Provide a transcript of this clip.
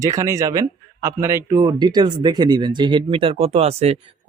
যেখানেই যাবেন আপনারা একটু ডিটেলস দেখে নেবেন যে হেড মিটার কত আছে।